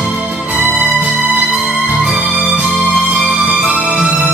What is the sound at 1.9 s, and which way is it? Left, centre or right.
Music, centre.